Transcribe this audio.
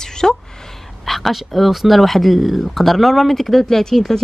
شفتوا؟ لحقاش وصلنا لواحد القدر normalement كدا 30 30.